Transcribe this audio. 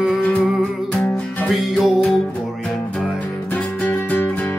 I'll be your glory at night.